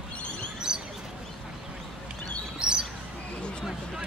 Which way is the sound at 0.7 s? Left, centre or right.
Right.